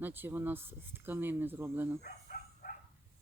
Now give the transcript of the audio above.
Наче вона з тканини зроблена.